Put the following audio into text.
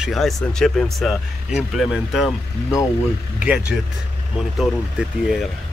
Și hai să începem să implementăm noul gadget, monitorul TTR.